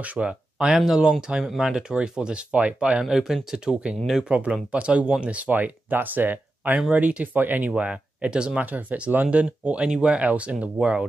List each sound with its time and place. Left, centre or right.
0.0 s speech: centre